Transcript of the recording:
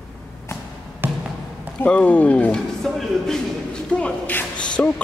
Oh. So